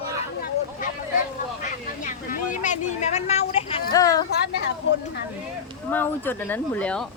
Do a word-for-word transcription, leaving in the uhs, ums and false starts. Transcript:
นี่แม่นี่แม่มันเมาได้หัน เออ พร้อมนะคะคนหัน เมาจนอันนั้นหมดแล้ว